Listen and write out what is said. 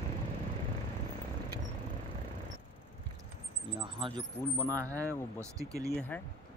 यहाँ जो पुल बना है वो बस्ती के लिए है।